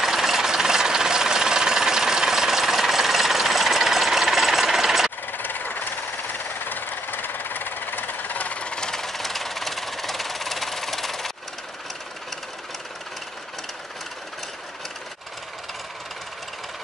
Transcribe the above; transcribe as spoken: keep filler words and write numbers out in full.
(no speech)